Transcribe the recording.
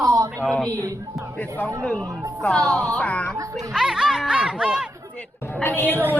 เป็นคนดี 7 2 1 2 3 4 5 6 7 อันนี้รู้